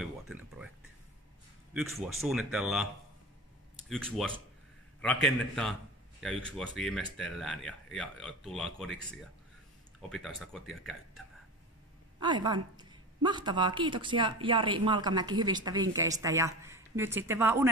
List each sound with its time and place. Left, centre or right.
0.0 s a sound: centre
1.7 s speech: centre
3.9 s speech: centre
9.9 s speech: centre
12.2 s speech: centre